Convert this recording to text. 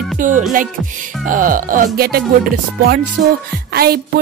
To like get a good response. So I put.